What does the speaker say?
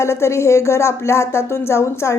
झालं तरी हे घर आपल्या हातातून जाऊन चालणार.